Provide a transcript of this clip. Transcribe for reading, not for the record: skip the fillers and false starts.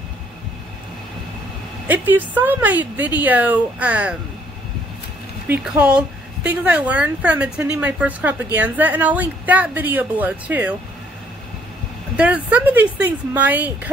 If you saw my video be called Things I Learned from Attending My First Crafaganza, and I'll link that video below too, there's some of these things might